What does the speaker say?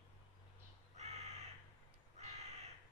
(no speech)